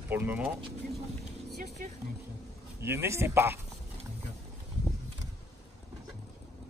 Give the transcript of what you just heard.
Pour le moment, Sûr, sûr. Je ne sais pas.